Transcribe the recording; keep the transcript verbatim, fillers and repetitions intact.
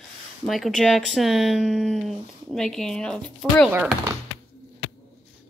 Michael Jackson making a Thriller.